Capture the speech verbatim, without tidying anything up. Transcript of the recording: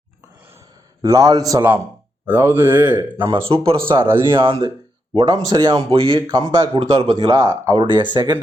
லால் சலாம். அதாவது நம்ம super star Rajinikanth உடம்பு சரியாமல் போய் கம்பேக் கொடுத்தாரு பார்த்தீங்களா, அவருடைய செகண்ட்.